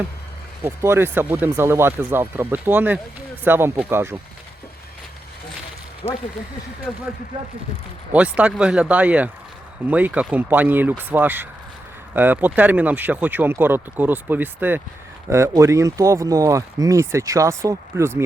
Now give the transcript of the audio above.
Повторюся, будемо заливати завтра бетони, все вам покажу. Ось так виглядає мийка компанії LuxWash. По термінам ще хочу вам коротко розповісти. Орієнтовно місяць часу, плюс-мінус.